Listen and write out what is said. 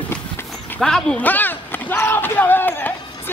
Kabu. Sawa pia wewe.